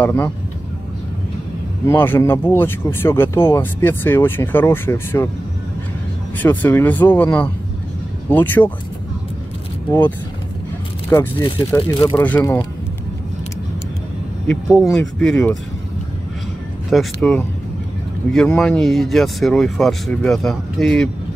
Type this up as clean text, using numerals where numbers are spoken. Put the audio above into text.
Мажем на булочку, все готово. Специи очень хорошие, все цивилизовано. Лучок, вот как здесь это изображено. И полный вперед. Так что в Германии едят сырой фарш, ребята. И